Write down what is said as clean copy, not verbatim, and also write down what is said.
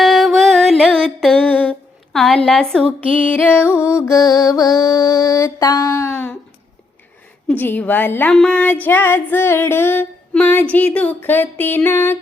वलत आला सुकीर उगवता. जीवाला माझ्या जड माझी दुखती ना.